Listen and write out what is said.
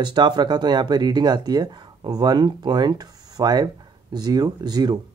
Staff रखा तो यहाँ पे रीडिंग आती है 1.500।